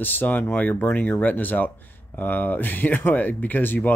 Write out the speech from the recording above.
The sun while you're burning your retinas out, you know, because you bought.